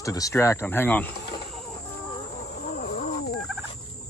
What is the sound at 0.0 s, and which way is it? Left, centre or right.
Fowl, centre.